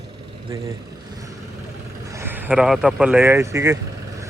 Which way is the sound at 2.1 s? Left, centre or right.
Centre.